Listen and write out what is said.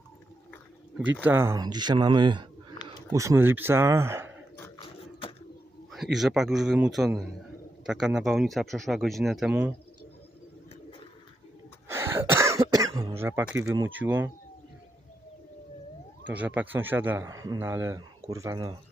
Witam, dzisiaj mamy 8 lipca i rzepak już wymucony. Taka nawałnica przeszła godzinę temu. Rzepaki wymuciło. To rzepak sąsiada, no ale kurwa no.